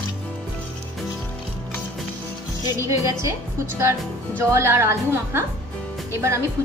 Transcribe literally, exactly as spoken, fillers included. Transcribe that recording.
Ready হয়ে গেছে ফুচকার জল আর আলু মাখা। এবার আমি।